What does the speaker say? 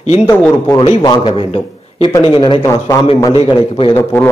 இந்த ஒரு பொருளை வாங்க வேண்டும். இப்ப நீங்க நினைக்கலாம், சுவாமி மளிகை கடைக்கு போய் ஏதோ பொருள்